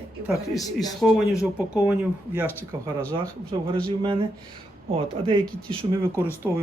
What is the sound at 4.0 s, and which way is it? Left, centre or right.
Speech, centre.